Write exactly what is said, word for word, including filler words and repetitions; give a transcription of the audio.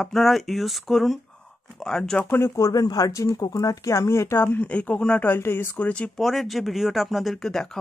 আপনারা ইউজ করুন। আর যখনই করবেন ভার্জিন কোকোনাট কি, আমি এটা এই কোকোনাট অয়েলটা ইউজ করেছি। পরের যে ভিডিওটা আপনাদেরকে দেখা।